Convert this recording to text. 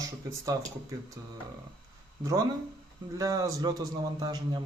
Підставку під дрони для зльоту з навантаженням.